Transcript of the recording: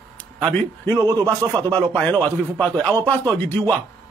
Àbí nínú owó tó bá sọ́fà tó bá lọ pa yẹn náà, wà tó fi fún pásítọ̀. Àwọn pásítọ̀ gidi wà.